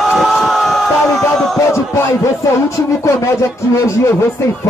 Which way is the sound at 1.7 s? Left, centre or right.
Left.